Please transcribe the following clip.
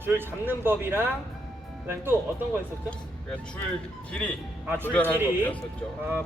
줄 잡는 법이랑 그다음에 또 어떤 거 했었죠? 그러니까 줄 길이 아, 줄 조절하는 거 길이. 배웠었죠. 아,